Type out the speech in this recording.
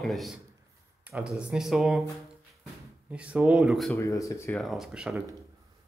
Nicht. Also es ist nicht so luxuriös jetzt hier ausgestattet.